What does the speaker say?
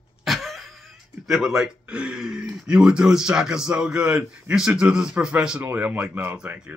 They were like, you were doing Shaka so good. You should do this professionally. I'm like, no, thank you.